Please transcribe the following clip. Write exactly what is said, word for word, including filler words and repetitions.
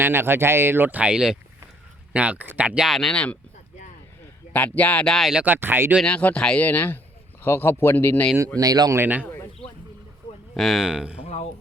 นั่นนะเขาใช้รถไถเลย นะตัดหญ้านะนะ ตัดหญ้าได้แล้วก็ไถด้วยนะเขาไถด้วยนะเขาเขาพรวนดินในในร่องเลยนะ อ่า ของเรา